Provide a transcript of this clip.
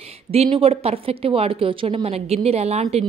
దీన్ని కూడా పర్ఫెక్ట్గా వాడుకోవచ్చు. అంటే మన గిన్నెలు ఎలాంటి